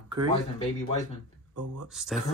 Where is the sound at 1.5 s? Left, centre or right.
Right.